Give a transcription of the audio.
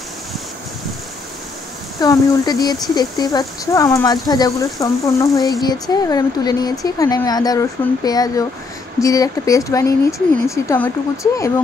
তো আমি উল্টে দিয়েছি, দেখতেই পাচ্ছ আমার মাছ ভাজাগুলো সম্পূর্ণ হয়ে গিয়েছে। এবার আমি তুলে নিয়েছি। এখানে আমি আদা, রসুন, পেঁয়াজ ও জিরের একটা পেস্ট বানিয়ে নিয়েছি। নিয়ে নিয়েছি টমেটো কুচি এবং